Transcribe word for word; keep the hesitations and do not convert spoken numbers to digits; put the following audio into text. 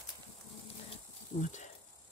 Вот.